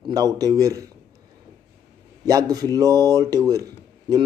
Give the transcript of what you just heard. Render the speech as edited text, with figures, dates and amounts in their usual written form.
Ndaw te wér, yàgg fi lool te wér. Ñun.